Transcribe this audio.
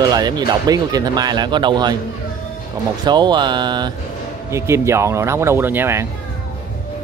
Là giống như đột biến của kim thanh mai là nó có đu thôi, còn một số như kim giòn rồi nó không có đu đâu nha bạn.